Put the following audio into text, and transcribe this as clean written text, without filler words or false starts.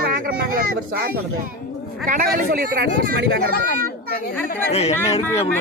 வாங்குறோம் நாங்கள் அடுத்த வருஷம். யார் சொன்னது? கனகவல்லி சொல்லியிருக்கிறோம், அடுத்த வருஷம் மணி வாங்குறோம். என்ன எடுக்கிறியா?